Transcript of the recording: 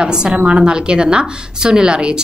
അവസരമാണ് നൽകിയതെന്ന് സുനിൽ അറിയിച്ചു.